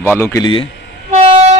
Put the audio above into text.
वालों के लिए।